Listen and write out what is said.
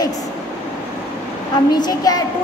6। अब नीचे क्या है? 2।